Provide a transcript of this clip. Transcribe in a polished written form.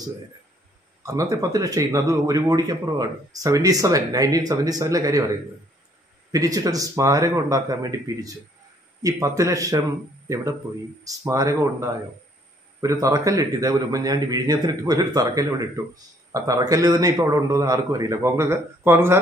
അന്നത്തെ 10 ലക്ഷം ഇന്നത് 1 കോടിക്കപ്പുറമാണ്. 1977 കാര്യം പറയുന്നത്. പിരിച്ചിട്ടൊരു സ്മാരകം ഉണ്ടാക്കാൻ വേണ്ടി പിരിച്ചു. ഈ 10 ലക്ഷം എവിടെ പോയി? സ്മാരകം ഉണ്ടായോ? ഒരു തറക്കല്ലിട്ട്, ഇതേപോലെ ഉമ്മൻചാണ്ടി വിഴിഞ്ഞത്തിനിട്ട് പോലെ ഒരു തറക്കല്ല് അവിടെ ഇട്ടു. ആ തറക്കല്ല് തന്നെ ഇപ്പൊ അവിടെ ഉണ്ടോ എന്ന് ആർക്കും അറിയില്ല. കോൺഗ്രസ്.